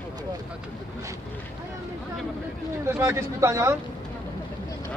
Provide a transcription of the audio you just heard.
Ktoś ma jakieś pytania?